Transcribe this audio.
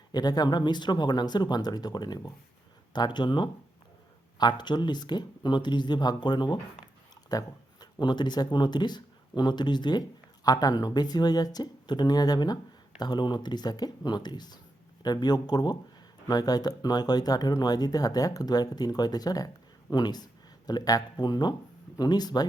এটাকে আমরা মিশ্র ভগ্নাংশে রূপান্তরিত করে নেব। তার জন্য 48কে 29 দিয়ে ভাগ করে নেব। দেখো, 29 একে 29, 29 দিয়ে 58 বেশি হয়ে যাচ্ছে, তো এটা নেওয়া যাবে না। তাহলে 29 একে 29, এটা বিয়োগ করব। 9 কয়তে 9 কয়তে 18, 9 দিতে হাতে 1, 2 একে 3 কয়তে 4 1, 19। তাহলে 1 পূর্ণ 19 বাই।